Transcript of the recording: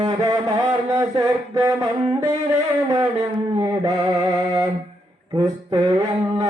മോദമാർന്ന സ്വർഗമന്ദിരമണിഞ്ഞിടാൻ ക്രിസ്തു എന്ന.